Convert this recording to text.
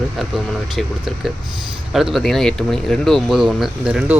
அற்புதமான வெற்றியை கொடுத்துருக்கு. அடுத்து பார்த்திங்கன்னா 8 மணி 291. இந்த 2.